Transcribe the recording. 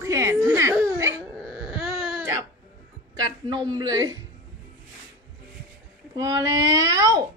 แขนหักเอ๊ะ จับ กัดนมเลย พอแล้ว